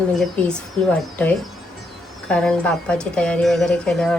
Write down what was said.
म्हणजे पीसफुल वाटतंय, कारण बाप्पाची तयारी वगैरे केल्यावर.